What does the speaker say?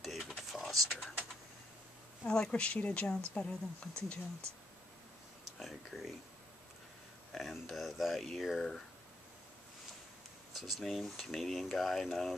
David Foster. I like Rashida Jones better than Quincy Jones. I agree. And that year, what's his name? Canadian guy? No,